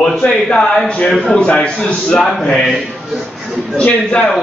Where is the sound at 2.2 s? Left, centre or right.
Centre.